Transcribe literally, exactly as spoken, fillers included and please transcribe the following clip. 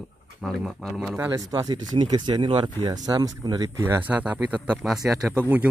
Malu-malu. Kita lihat situasi di sini guys ya, ini luar biasa, meskipun hari biasa tapi tetap masih ada pengunjung.